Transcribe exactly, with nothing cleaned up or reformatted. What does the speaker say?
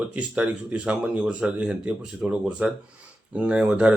પચીસ તારીખ સુધી સામાન્ય વરસાદ રહેશે, તે પછી થોડોક વરસાદ ને વધારે.